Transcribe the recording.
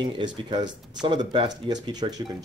Is because some of the best ESP tricks you can